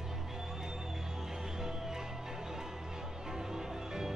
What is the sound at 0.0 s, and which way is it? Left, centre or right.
Music, centre.